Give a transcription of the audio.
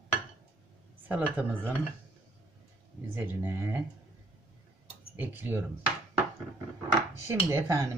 Salatamızın üzerine ekliyorum. Şimdi efendim.